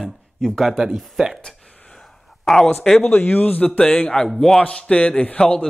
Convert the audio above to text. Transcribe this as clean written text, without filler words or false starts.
You've got that effect. I was able to use the thing. I washed it. It held